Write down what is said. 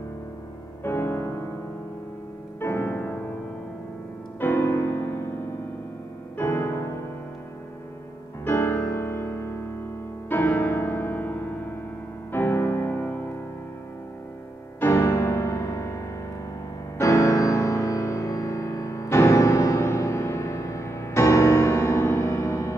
(no speech)